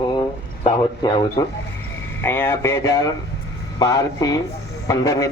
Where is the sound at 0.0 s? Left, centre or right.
Centre.